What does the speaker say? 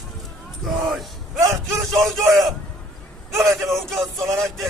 Mert Kılıçoğlu Nöbetimi vukuatsız olarak.